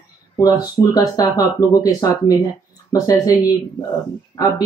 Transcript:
पूरा स्कूल का स्टाफ आप लोगों के साथ में है। बस ऐसे ही आप भी।